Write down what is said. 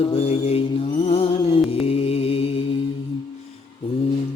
பார்வையை நானே உன்.